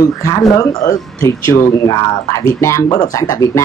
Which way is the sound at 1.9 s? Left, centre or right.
Left.